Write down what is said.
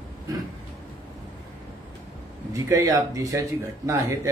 जी काही देशाची घटना आहे त्या.